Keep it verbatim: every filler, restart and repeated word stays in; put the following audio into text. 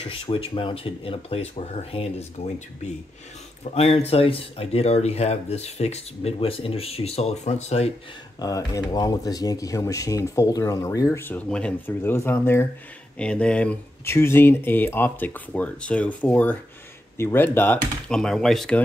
Switch mounted in a place where her hand is going to be. For iron sights, I did already have this fixed Midwest Industry solid front sight, uh, and along with this Yankee Hill Machine folder on the rear, so I went ahead and threw those on there. And then choosing a optic for it. So for the red dot on my wife's gun,